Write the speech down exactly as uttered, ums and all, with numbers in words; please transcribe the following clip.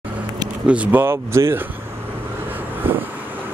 This is Bob the.